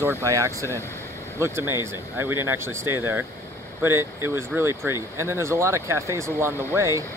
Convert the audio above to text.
By accident. Looked amazing. We didn't actually stay there, but it was really pretty. And then there's a lot of cafes along the way.